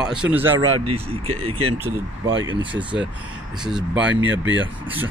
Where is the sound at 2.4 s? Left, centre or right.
Centre.